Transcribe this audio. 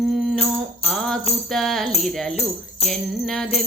ಆಗುತ್ತಲಿರಲು ಎನ್ನದೆ.